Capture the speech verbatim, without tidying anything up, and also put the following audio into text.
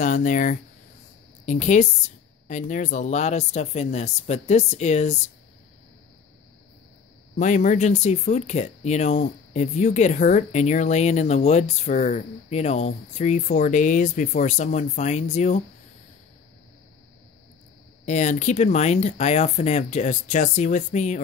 On there in case, and there's a lot of stuff in this, but this is my emergency food kit. You know, if you get hurt and you're laying in the woods for, you know, three, four days before someone finds you. And keep in mind, I often have Jesse with me.